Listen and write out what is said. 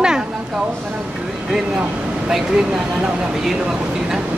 Na. Nang kao kanang green nga, may green nga nana nga may yellow nga kurtina.